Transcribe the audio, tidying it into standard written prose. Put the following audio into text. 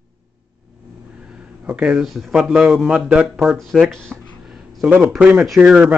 Okay, this is Fudlow Mud Duck Part 6. It's a little premature, but